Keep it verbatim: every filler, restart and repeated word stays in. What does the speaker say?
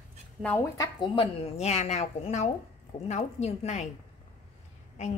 Nấu cái cách của mình, nhà nào cũng nấu, cũng nấu như thế này. Ăn.